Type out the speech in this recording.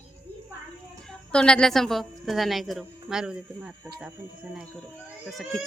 तोंडातला संपव. तसा नाही करू, मारू देतो, मारतो आपण तसं नाही करू, तसं खिच.